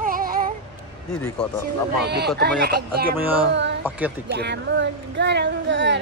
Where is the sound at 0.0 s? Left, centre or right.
Right.